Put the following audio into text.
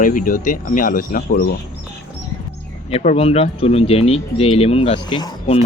ভিডিওতে আমি আলোচনা করব। এরপর বন্ধুরা চলুন জেনে নিই যে এই লেমন গাছকে কোন